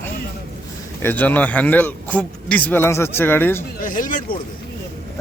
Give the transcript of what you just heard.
এর জন্য হ্যান্ডেল খুব ডিসব্যালেন্স হচ্ছে গাড়ির। হেলমেট পরবে।